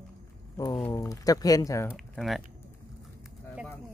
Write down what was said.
ໂອ້ ຈັກແຜ່ນຊະທາງໃດ?